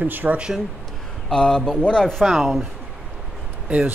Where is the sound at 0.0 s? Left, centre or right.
Right.